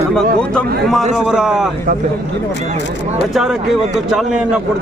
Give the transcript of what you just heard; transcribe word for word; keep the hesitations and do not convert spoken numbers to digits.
ನಮ್ಮ ಗೌತಮ್ ಕುಮಾರ್ ಅವರ ಪ್ರಚಾರಕ್ಕೆ ಇವತ್ತು ಚಾಲನೆಯನ್ನು ಕೊಡ್ತಾ.